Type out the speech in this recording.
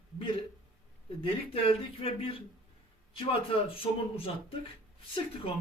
Bir delik deldik ve bir civata somun uzattık. Sıktık onu.